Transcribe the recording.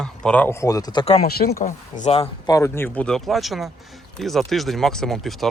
Пора уходити. Така машинка за пару днів буде оплачена і за тиждень, максимум півтора.